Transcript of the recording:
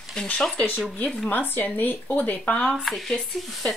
Une chose que j'ai oublié de vous mentionner au départ, c'est que si vous faites